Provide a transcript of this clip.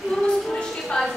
तुम उस पुरुष के पास।